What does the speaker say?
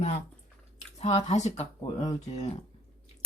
사과 다시 깎고 이러지.